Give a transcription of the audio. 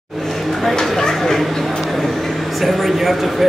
Great Severin, you have to.